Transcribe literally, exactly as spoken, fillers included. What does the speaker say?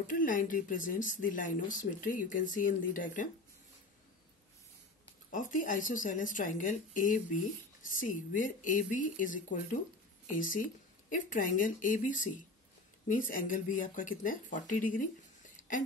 Dotted line represents the line of symmetry. You can see in the diagram of the isosceles triangle A B C, where A B is equal to A C. If triangle A B C means angle B आपका कितना है forty degree and.